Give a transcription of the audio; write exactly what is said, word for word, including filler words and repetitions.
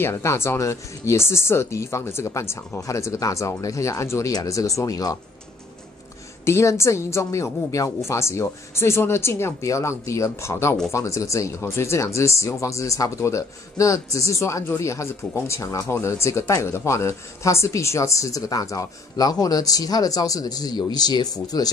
亚的大招呢，也是射敌方的这个半场哈，他的这个大招，我们来看一下安卓利亚的这个说明哦。敌人阵营中没有目标，无法使用，所以说呢，尽量不要让敌人跑到我方的这个阵营哈。所以这两只使用方式是差不多的。那只是说安卓利亚它是普攻强，然后呢，这个戴尔的话呢，它是必须要吃这个大招，然后呢，其他的招式呢，就是有一些辅助的效。